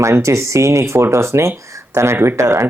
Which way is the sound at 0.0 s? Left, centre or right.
Right.